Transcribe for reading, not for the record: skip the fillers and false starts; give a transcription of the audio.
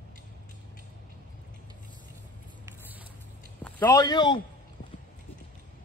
It's all you.